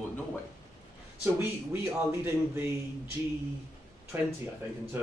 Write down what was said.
Norway? So we are leading the G20, I think, in terms.